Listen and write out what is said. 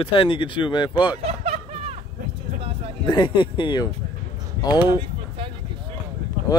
10 you can shoot, man. Fuck. Damn. Oh.